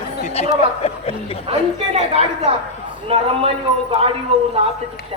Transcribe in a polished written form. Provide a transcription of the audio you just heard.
ಪೂರ ಬರ್ತದೆ. ಅಂಚೆನೆ ಗಾಡಿದ ನರಮನಿ ಗಾಡಿ ಒಂದು ಆತ.